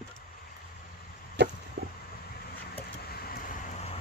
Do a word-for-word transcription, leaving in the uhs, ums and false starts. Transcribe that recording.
(no speech)